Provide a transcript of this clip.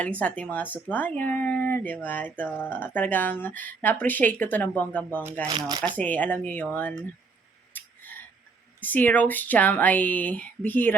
Galing sa ating mga supplier, di ba? Ito, talagang na-appreciate ko to ng bonggang-bongga, no? Kasi alam niyo yon, si Rose Jam ay bihira.